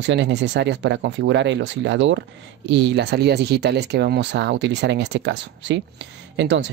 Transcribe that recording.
Necesarias para configurar el oscilador y las salidas digitales que vamos a utilizar en este caso, ¿sí? Entonces,